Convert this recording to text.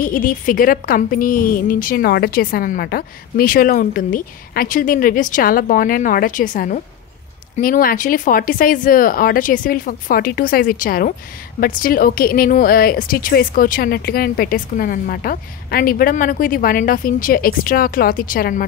ఇది figure up company నుంచి నేను ఆర్డర్ చేశాను అనమాట. మీషోలో ఉంటుంది. యాక్చువల్లీ దీని రివ్యూస్ చాలా బాగున్నాయని ఆర్డర్ చేశాను. నేను actually 40 size order చేసి వీళ్ళు 42 సైజ్ ఇచ్చారు. But still okay, నేను స్టిచ్ వేసుకోవచ్చు అన్నట్లుగా నేను పెట్టేసుకున్నాను అనమాట. అండ్ ఇవ్వడం మనకు ఇది 1.5 inch extra cloth ఇచ్చారనమాట.